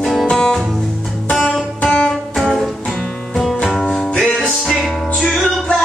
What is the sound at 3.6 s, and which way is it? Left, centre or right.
Music, centre.